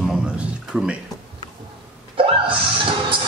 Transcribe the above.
Among Us. Crewmate.